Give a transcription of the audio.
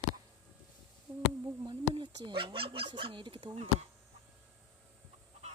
목 많이 말랐지? 아이고, 세상에 이렇게 더운데.